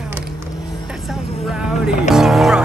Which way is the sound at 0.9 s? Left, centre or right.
Centre.